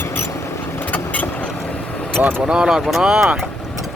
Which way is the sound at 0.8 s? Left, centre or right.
Left.